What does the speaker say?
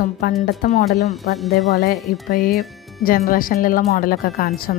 പണ്ടത്തെ മോഡലും ഇതേപോലെ ഇപ്പോൾ ഈ ജനറേഷനിലുള്ള മോഡലൊക്കെ കാണിച്ചു.